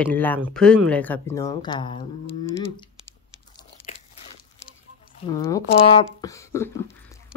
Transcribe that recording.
เป็นรังผึ้งเลยค่ะพี่น้องค่ะ กรอบ